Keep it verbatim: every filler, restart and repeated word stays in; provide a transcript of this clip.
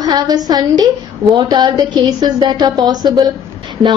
Have a Sunday? What are the cases that are possible? Now,